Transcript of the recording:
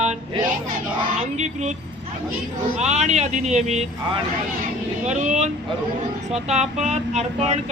अंगीकृत आणि अधिनियमित करून स्वतः प्रत अर्पण.